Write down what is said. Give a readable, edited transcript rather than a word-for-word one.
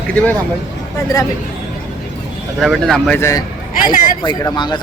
किती वेळ थांबायचं? 15 मिनिट. 15 मिनिटं थांबायचं आहे. आई पप्पा इकडं मागं.